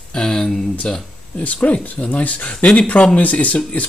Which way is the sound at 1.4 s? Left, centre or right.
Left.